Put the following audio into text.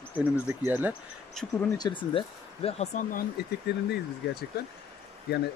Önümüzdeki yerler çukurun içerisinde ve Hasan Dağı'nın eteklerindeyiz biz gerçekten. Yani.